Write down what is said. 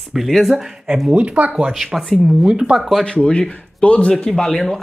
Beleza? É muito pacote, passei muito pacote hoje, todos aqui valendo.